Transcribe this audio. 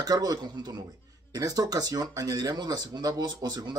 A cargo de Conjunto Nube. En esta ocasión añadiremos la segunda voz o segunda